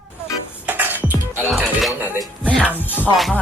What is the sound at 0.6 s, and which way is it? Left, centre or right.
Music, right.